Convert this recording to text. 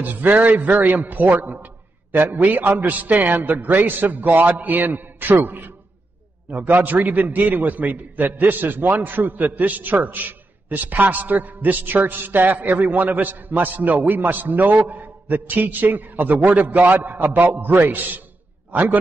It's very, very important that we understand the grace of God in truth. Now, God's really been dealing with me that this is one truth that this church, this pastor, this church staff, every one of us must know. We must know the teaching of the Word of God about grace. I'm going